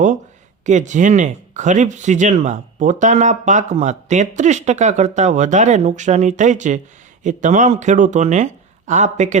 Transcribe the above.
કે જેને ખરીફ સિઝનમાં પોતાના પાકમાં 33% કરતાં વધારે નુકસાની થઈ છે, એ તમામ ખેડૂતોને આ પેકેજ.